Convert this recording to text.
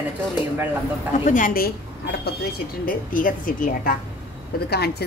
ചൊറിയും വെള്ളം തൊട്ടാൽ. അപ്പോൾ ഞാൻ ദേ അടപ്പത്ത് വെച്ചിട്ടുണ്ട്, തീ കത്തിച്ചിട്ടില്ല കേട്ടാ. അപ്പോൾ ഇത് കാണിച്ച്.